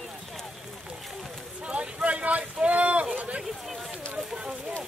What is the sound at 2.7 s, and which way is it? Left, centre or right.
Speech, right.